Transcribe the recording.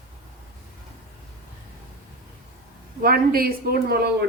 1 teaspoon മുളക് പൊടി.